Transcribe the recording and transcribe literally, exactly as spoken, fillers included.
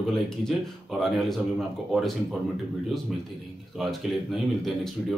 को लाइक कीजिए और आने वाले समय में आपको और ऐसी इन्फॉर्मेटिव वीडियोस मिलती रहेंगी। तो आज के लिए इतना ही, मिलते हैं नेक्स्ट वीडियो।